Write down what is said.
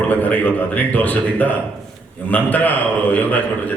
ನೋಡ್ಬೇಕಾದ್ರೆ ಇವತ್ತು 18 ವರ್ಷದಿಂದ ನಂತರ ಅವರು ಯೋಗರಾಜ್ ಭಟ್ರ ಜೊತೆ.